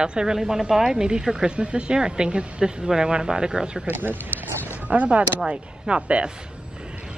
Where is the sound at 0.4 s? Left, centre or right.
Centre.